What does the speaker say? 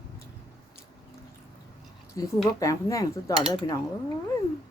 กินคู่กับแกงพะแนงสุดยอดเลยพี่น้องเอ้ย